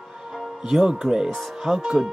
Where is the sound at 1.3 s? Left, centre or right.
Centre.